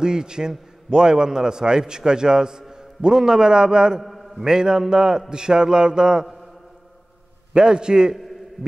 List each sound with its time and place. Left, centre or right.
0.0 s a man's voice: right
4.0 s a sound: centre
4.5 s a man's voice: right
7.5 s a man's voice: right